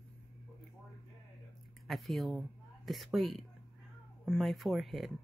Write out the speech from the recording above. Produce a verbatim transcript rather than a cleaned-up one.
I feel this weight on my forehead.